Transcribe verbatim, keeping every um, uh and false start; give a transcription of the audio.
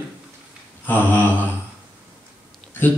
아, 그.